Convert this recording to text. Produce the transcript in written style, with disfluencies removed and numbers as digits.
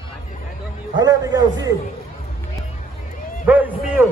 Alô, Miguelzinho. 2.000.